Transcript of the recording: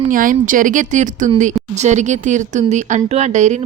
న్యాయం జరిగే తీరుతుంది, జరిగే తీరుతుంది అంటూ ఆ డైరీని.